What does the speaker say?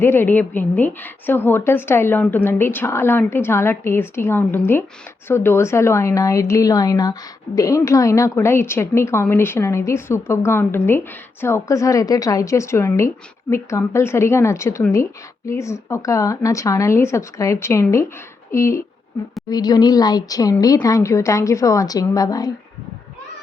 Ready అయిపోయింది. So hotel స్టైల్లో ఉంటుందండి, చాలా అంటే చాలా టేస్టీగా ఉంటుంది. సో దోశలో అయినా, ఇడ్లీలో అయినా, దేంట్లో అయినా కూడా ఈ చట్నీ కాంబినేషన్ అనేది సూపర్గా ఉంటుంది. సో ఒక్కసారి అయితే ట్రై చేసి చూడండి, మీకు కంపల్సరీగా నచ్చుతుంది. ప్లీజ్ నా ఛానల్ని సబ్స్క్రైబ్ చేయండి, ఈ వీడియోని లైక్ చేయండి. Thank you for watching. Bye bye.